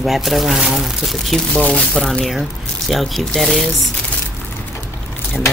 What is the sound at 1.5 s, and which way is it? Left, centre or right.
Speech, centre.